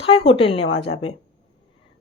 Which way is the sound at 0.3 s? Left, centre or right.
Left.